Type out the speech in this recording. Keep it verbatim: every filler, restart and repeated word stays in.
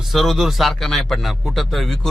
सर्वदूर सारखा नाही पडणार, कुठं तर विकृत.